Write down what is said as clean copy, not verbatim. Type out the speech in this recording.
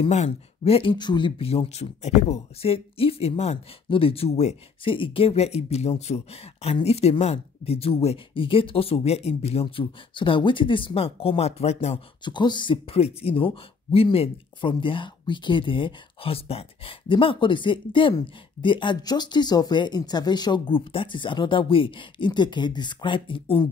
Man where he truly belong to. My people say if a man no dey do well, say e get where he belong to, and if the man dey do well, e get also where he belong to. So that wetin this man come out right now to come separate, women from their wicked husband. The man called, they say them, they are justice of intervention group. That is another way in take describe his own.